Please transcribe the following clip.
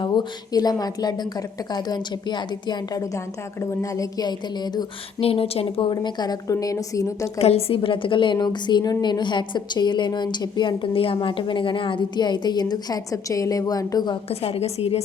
ఇలా మాట్లాడడం కరెక్ట్ కాదు అని చెప్పి ఆదిత్య అంటాడు. దాంతో అక్కడ ఉన్న అలేఖ్య అయితే లేదు, నేను చనిపోవడమే కరెక్ట్, నేను సీనుతో కలిసి బ్రతకలేను, సీనుని నేను హ్యాట్సప్ చేయలేను అని చెప్పి అంటుంది. ఆ మాట వినగానే ఆదిత్య అయితే ఎందుకు హ్యాట్సప్ చేయలేవు అంటూ ఒక్కసారిగా సీరియస్.